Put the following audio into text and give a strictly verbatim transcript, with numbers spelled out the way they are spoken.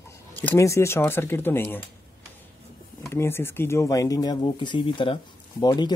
It means ये short circuit तो नहीं है। It means इसकी जो वाइंडिंग है वो किसी भी तरह बॉडी के।